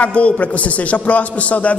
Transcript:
Pagou para que você seja próspero, saudável.